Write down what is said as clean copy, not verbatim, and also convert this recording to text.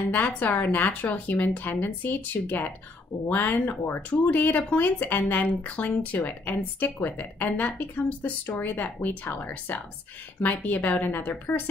And that's our natural human tendency to get one or two data points and then cling to it and stick with it. And that becomes the story that we tell ourselves. It might be about another person.